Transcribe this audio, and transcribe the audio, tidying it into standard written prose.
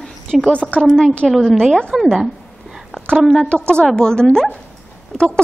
Chunki o'zi Qrimdan keluvdimda yaqinda. Qrimdan 9 oy bo'ldimda. 9.